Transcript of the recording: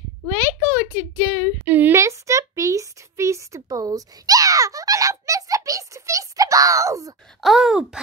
We're going to do Mr. Beast Feastables. Yeah, I love Mr. Beast Feastables! Oh,